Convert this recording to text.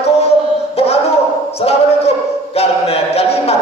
Bu anu, assalamualaikum. Karena kalimat